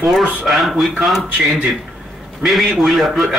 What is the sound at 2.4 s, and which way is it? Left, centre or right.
Speech, centre.